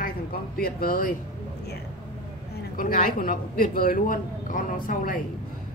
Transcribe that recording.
Hai thằng con tuyệt vời. Dạ. Con gái của nó cũng tuyệt vời luôn. Con nó sau này.